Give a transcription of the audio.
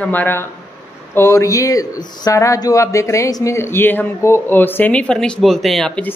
हमारा। और ये सारा जो आप देख रहे हैं इसमें ये हमको सेमी फर्निश्ड बोलते हैं यहाँ पे।